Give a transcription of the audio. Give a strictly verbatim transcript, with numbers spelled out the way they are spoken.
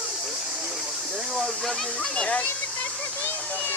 Gel.